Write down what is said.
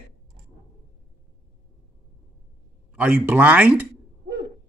Are you blind?